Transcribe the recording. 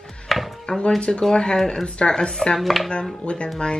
I'm going to go ahead and start assembling them within my